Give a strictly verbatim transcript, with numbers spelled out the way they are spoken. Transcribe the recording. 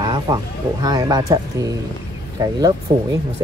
Khoảng độ hai ba trận thì cái lớp phủ ấy nó sẽ.